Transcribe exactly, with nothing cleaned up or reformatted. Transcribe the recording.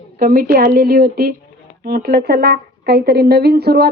Committee आलेली होती. म्हटलं चला, काहीतरी नवीन सुरुवात.